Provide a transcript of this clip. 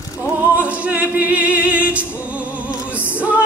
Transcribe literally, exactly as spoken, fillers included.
Ohřepíčku.